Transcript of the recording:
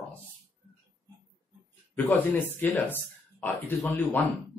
Because in scalars, it is only one.